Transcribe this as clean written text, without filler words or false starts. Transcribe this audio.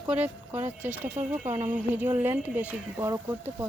করে করার চেষ্টা করব, কারণ আমি ভিডিওর লেন্থ বেশি বড় করতে।